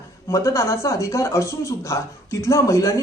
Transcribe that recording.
मतदानाचा अधिकार असून सुद्धा तिथल्या महिलांनी.